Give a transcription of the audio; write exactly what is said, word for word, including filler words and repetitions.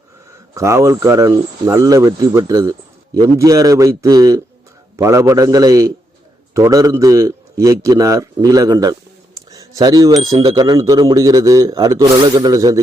காவல்காரன் நல்ல வெற்றி பெற்றது. எம்ஜிஆரை வைத்து பல படங்களை தொடர்ந்து இயக்கினார் நீலகண்டன். சரி வியூவர்ஸ், இந்த கண்டனத்தோடு முடிகிறது. அடுத்த ஒரு நல்ல கண்டனம் சந்தி.